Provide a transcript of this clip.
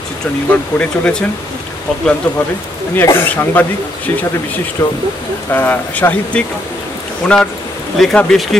চিত্র নির্মাণ করে চলেছেন অক্লান্তভাবে। উনি একজন সাংবাদিক, সেই সাথে বিশিষ্ট সাহিত্যিক। ওনার লেখা বেশ।